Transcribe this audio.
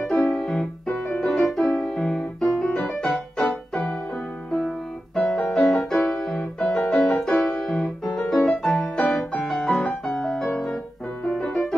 (no speech)